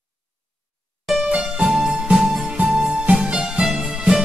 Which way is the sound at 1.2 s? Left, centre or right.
Right.